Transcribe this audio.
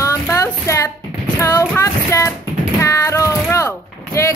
Mambo step, toe hop step, paddle roll. Dig.